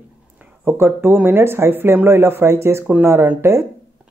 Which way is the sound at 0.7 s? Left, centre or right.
Right.